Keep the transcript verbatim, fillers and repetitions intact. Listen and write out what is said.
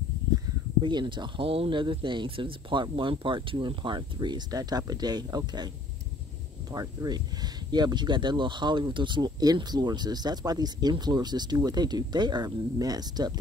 We're getting into a whole nother thing. So this is part one, part two, and part three. It's that type of day. Okay. Part three. Yeah, but you got that little Hollywood, those little influencers. That's why these influencers do what they do. They are messed up.